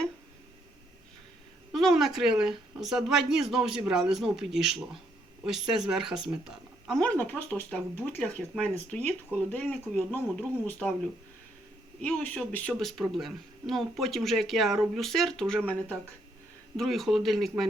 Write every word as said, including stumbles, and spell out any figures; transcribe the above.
Знов накрили. За два дні знов зібрали, знов підійшло. Ось це зверху сметана. А можна просто ось так в бутлях, як в мене стоїть, в холодильнику, в одному, другому ставлю. І ось все, все без проблем. Ну, потім вже як я роблю сир, то вже в мене так, другий холодильник в мене.